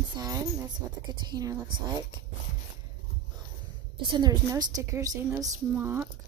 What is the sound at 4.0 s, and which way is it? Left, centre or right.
A woman's voice, centre.